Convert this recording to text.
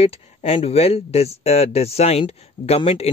And well designed government.